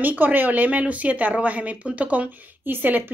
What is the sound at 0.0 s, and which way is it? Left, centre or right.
Speech, right.